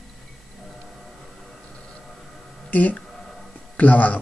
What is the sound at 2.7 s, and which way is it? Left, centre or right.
Speech, left.